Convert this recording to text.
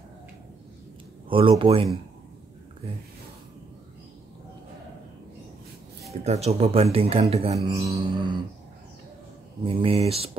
Hollow point. Oke. Kita coba bandingkan dengan mimis.